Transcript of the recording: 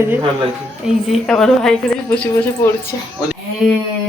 এই যে আমার ভাই এখানে বসে বসে পড়ছে।